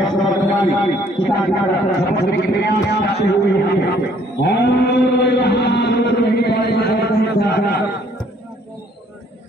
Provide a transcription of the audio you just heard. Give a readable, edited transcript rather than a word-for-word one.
खिलाड़ी प्रयास करते हुए और यहाँ।